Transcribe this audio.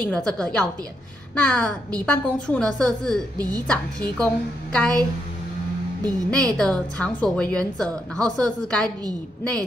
了这个要点。那里办公处呢，设置里长提供该里内的场所为原则，然后设置该里内。